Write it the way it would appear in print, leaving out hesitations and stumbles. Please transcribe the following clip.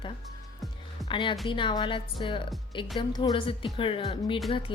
आणि अगदी नावालाच एकदम थोडंसं तिखट मीठ घातलं.